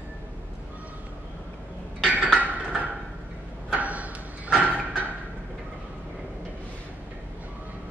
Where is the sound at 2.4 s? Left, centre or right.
Right.